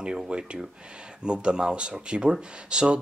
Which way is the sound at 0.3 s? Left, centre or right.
Right.